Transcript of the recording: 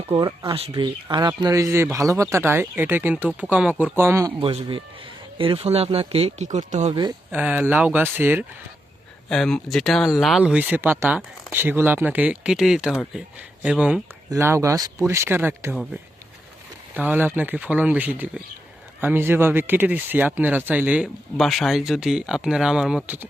আসবে। আর আপনার এই যে ভালো পাতাটায় এটা কিন্তু পোকামাকড় কম বসবে। এর ফলে আপনাকে কি করতে হবে, লাউ গাছের যেটা লাল হয়েছে পাতা সেগুলো আপনাকে কেটে দিতে হবে এবং লাউ গাছ পরিষ্কার রাখতে হবে, তাহলে আপনাকে ফলন বেশি দিবে। আমি যেভাবে কেটে দিচ্ছি, আপনারা চাইলে বাসায় যদি আপনারা আমার মতো।